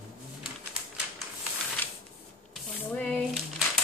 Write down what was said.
All the way.